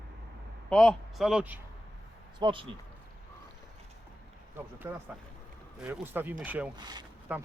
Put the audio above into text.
Po salucie. Spocznij. Dobrze, teraz tak. Ustawimy się w tamtym.